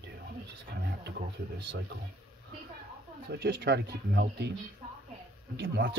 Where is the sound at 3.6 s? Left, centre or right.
Right.